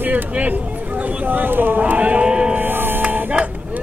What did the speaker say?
Here, kid.